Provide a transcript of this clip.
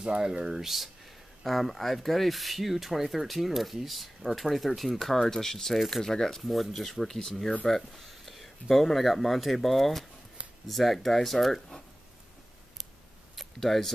Zilers. I've got a few 2013 rookies, or 2013 cards, I should say, because I got more than just rookies in here. But Bowman, I got Monte Ball, Zach Dysart,